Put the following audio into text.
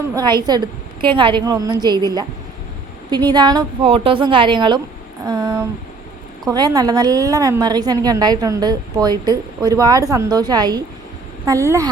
Rice എടുക്കുകയും കാര്യങ്ങളൊന്നും ചെയ്തില്ല. പിന്നെ ഇതാണ് ഫോട്ടോസും കാര്യങ്ങളും. കുറേ നല്ല നല്ല മെമ്മറീസ് എനിക്ക് ഉണ്ടായിട്ടുണ്ട് പോയിട്ട്. ഒരുപാട് സന്തോഷമായി, നല്ല.